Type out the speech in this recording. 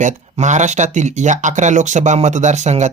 महाराष्ट्रातील या 11 लोकसभा मतदारसंघात.